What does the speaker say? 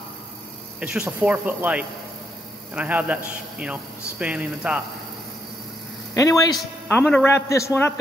It's just a 4-foot light, and I have that, you know, spanning the top. Anyways, I'm gonna wrap this one up.